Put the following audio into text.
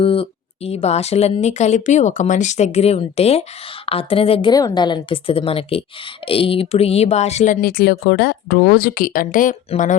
ఈ భాషలన్నీ కలిపి ఒక మనిషి దగ్గరే ఉంటే అతని దగ్గరే ఉండాలనిపిస్తుంది మనకి. ఇప్పుడు ఈ భాషలన్నిటిలో కూడా రోజుకి అంటే మనం.